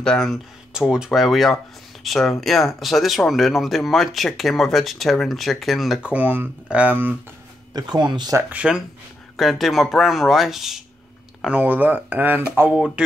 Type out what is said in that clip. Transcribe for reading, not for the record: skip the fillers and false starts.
Down towards where we are. So yeah, so this is what I'm doing. I'm doing my chicken, my vegetarian chicken, the corn section. I'm going to do my brown rice and all that, and I will do.